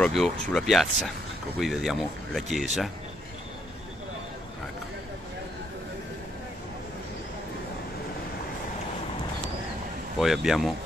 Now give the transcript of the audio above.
Proprio sulla piazza, ecco qui vediamo la chiesa. Ecco. Poi abbiamo